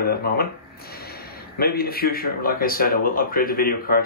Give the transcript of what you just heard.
At that moment. Maybe in the future, like I said, I will upgrade the video card.